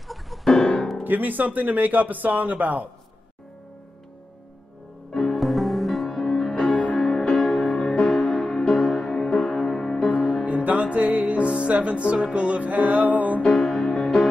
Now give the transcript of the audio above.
Give me something to make up a song about. In Dante's seventh circle of hell.